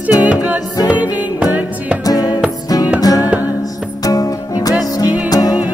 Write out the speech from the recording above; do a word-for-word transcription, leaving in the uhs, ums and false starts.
Did God's saving work to rescue us. He rescued.